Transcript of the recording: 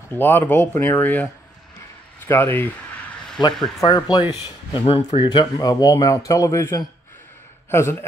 A lot of open area. It's got a electric fireplace and room for your wall mount television. Has an